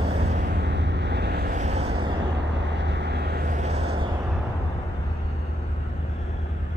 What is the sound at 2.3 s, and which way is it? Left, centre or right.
Vehicle, right.